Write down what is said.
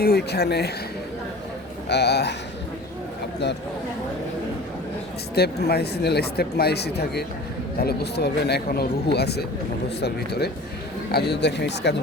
ওইখানে আপনার step মাইসিনেল step মাইসি থাকে, তাহলে বুঝতে পারবেন এখনও রুহু আছে অবস্থার ভিতরে। আর যদি দেখেন।